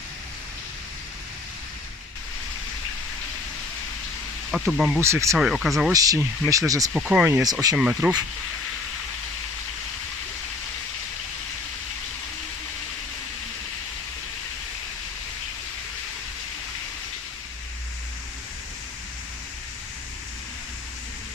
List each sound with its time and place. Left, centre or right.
4.5 s speech: centre